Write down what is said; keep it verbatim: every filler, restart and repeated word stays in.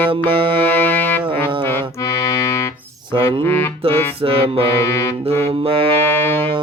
సంతసమందుమా.